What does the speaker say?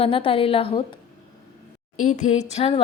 दुकानात आलेलो आहोत. इथे छान.